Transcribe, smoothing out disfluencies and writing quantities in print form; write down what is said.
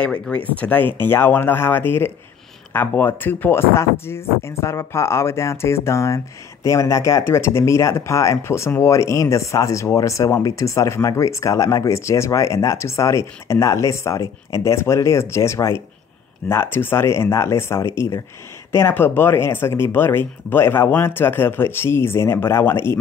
Favorite grits today, and y'all want to know how I did it? I boiled 2 pork sausages inside of a pot all the way down till it's done. Then when I got through, I took the meat out the pot and put some water in the sausage water so it won't be too salty for my grits. Because I like my grits just right and not too salty and not less salty. And that's what it is, just right. Not too salty and not less salty either. Then I put butter in it so it can be buttery. But if I wanted to, I could have put cheese in it, but I want to eat